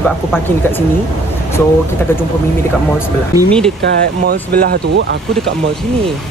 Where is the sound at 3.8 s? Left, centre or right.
Right.